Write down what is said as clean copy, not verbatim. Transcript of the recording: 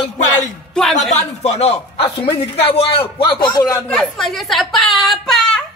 Pali. Toi-même. Papa nous font non. Assume ni kika bo wa koko la. Passe manger ça, papa.